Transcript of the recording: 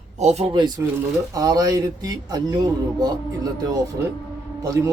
Offer price വരുന്നത് 6500 രൂപ. ഇന്നത്തെ ഓഫർ.